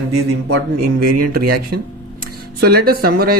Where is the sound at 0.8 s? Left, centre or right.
Right.